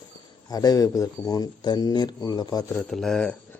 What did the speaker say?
அடை வைப்பதற்கு முன் தண்ணீர் உள்ள பாத்திரத்தில்.